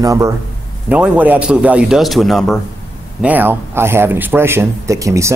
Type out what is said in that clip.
Number, knowing what absolute value does to a number, now I have an expression that can be